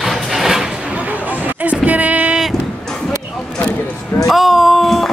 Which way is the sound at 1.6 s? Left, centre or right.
Right.